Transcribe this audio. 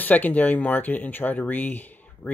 Secondary market and try to